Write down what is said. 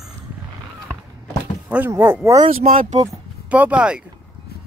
Where's my bike?